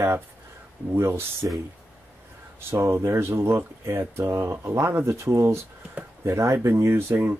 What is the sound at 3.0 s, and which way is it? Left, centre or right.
Speech, right.